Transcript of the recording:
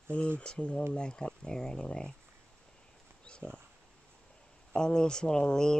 We need to go back up there anyway. So, at least it'll leave.